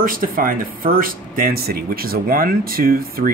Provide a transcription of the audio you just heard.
First define the first density, which is a 1, 2, 3.